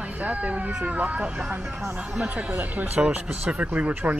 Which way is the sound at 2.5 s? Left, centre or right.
Right.